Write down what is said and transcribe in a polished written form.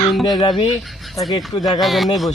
India যাবি, তাকে একটু দেখার জন্যই বসে।